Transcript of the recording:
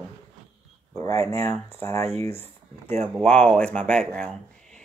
But right now, so I use the wall as my background.